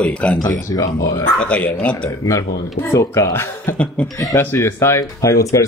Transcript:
い感じが。感じが。高いやろなと。なるほどね。そうか。らしいです。はい。はい、お疲れ。